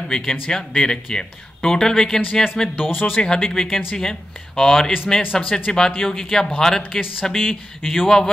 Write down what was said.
वैकेंसियां दे रखी है। टोटल वैकेंसियां इसमें 200 से अधिक वैकेंसी है। और इसमें सबसे अच्छी बात यह होगी कि आप भारत के सभी युवा।